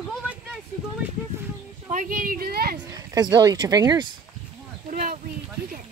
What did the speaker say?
Go like this. You go like this and then you show. Why can't you do this? Because they'll eat your fingers. What about we kick it?